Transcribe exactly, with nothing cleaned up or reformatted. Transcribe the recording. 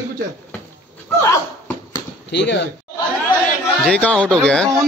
ठीक है। जे कहाँ आउट हो गया है?